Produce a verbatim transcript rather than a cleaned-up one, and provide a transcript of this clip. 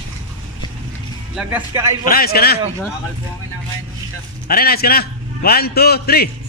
Lagas ka kay boss. Ayos ka na. Bakal po ang kinakain ng isa. Pare, ayos ka na. One, two, three.